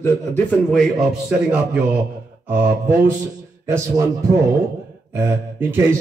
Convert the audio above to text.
A different way of setting up your Bose S1 Pro in case.